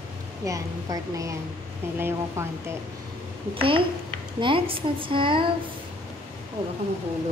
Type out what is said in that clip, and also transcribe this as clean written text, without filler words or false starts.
Yan, yung part na yan. Nilayo ko konti. Okay? Next, let's have... Oh, baka mahulog.